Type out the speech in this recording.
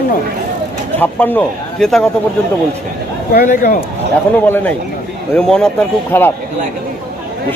56। ক্রেতা কত পর্যন্ত বলছে? এখনো বলে নাই। ওই মন আপনার খুব খারাপ।